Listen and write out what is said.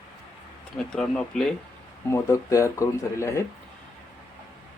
तर मित्रांनो, आपले मोदक तयार करून झालेले आहेत.